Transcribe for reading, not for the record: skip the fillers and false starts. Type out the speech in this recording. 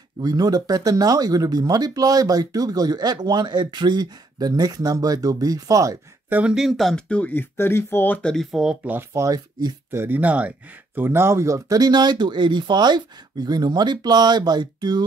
We know the pattern now. It's going to be multiplied by 2 because you add 1, add 3, the next number will be 5. 17 times 2 is 34. 34 plus 5 is 39. So now we got 39 to 85. We're going to multiply by 2.